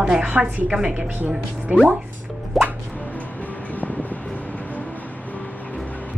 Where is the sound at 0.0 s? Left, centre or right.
Right.